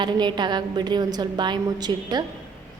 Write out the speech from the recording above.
Marinate ಆಗಕ್ಕೆ ಬಿಡ್ರಿ ಒಂದು ಸ್ವಲ್ಪ ಬಾಯಿ ಮುಚ್ಚಿಟ್ಟು.